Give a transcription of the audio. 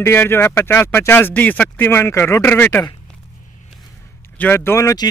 Dear जो है 5050D Shaktimaan का रोटरवेटर जो है दोनों चीज।